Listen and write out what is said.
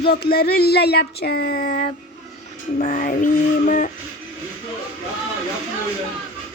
Bloklarıyla yapacağım. Mavi ma. Yapma, yapma öyle.